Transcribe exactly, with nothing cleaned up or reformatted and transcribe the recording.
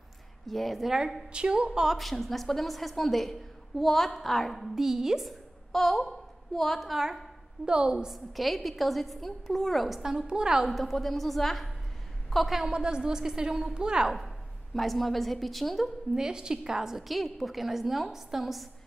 Yes, there are two options. Nós podemos responder "What are these?" ou "What are those?", ok? Because it's in plural, está no plural, então podemos usar qualquer uma das duas que estejam no plural. Mais uma vez repetindo, neste caso aqui, porque nós não estamos.